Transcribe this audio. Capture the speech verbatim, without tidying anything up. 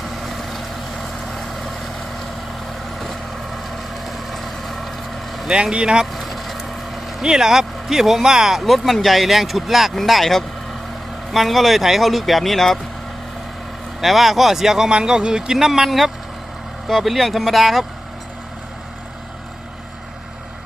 แรงดีนะครับ นี่แหละครับที่ผมว่ารถมันใหญ่แรงฉุดลากมันได้ครับ มันก็เลยไถเข้าลึกแบบนี้แหละครับ แต่ว่าข้อเสียของมันก็คือกินน้ำมันครับ ก็เป็นเรื่องธรรมดาครับ